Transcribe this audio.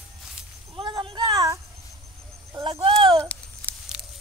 মরে যাম গা। লাগো।